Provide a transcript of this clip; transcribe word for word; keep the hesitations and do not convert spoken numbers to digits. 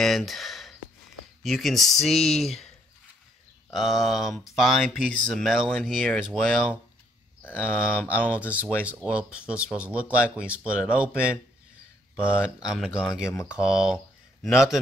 And you can see um, fine pieces of metal in here as well. Um, I don't know if this is the way oil filter is supposed to look like when you split it open, but I'm gonna go and give them a call. Nothing.